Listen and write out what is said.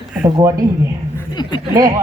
આ તો ગોડી છે. લે.